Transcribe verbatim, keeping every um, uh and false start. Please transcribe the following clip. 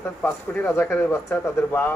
অর্থাৎ পাঁচ কোটি রাজাকারের বাচ্চা, তাদের বা।